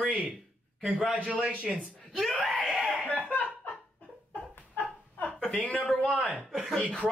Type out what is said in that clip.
Read. Congratulations. You ate it! Thing number one, he